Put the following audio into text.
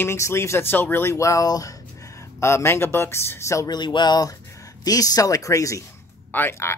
Gaming sleeves that sell really well. Manga books sell really well. These sell like crazy. I